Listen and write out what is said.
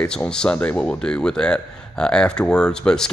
On Sunday, what we'll do with that afterwards. But.